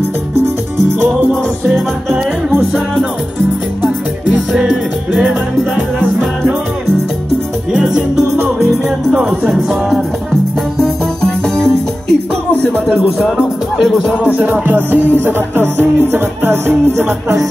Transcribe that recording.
¿Cómo se mata el gusano? Y se levantan las manos y haciendo un movimiento sensual. ¿Y cómo se mata el gusano? El gusano se mata así, se mata así, se mata así, se mata así.